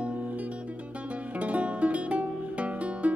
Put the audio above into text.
(no speech)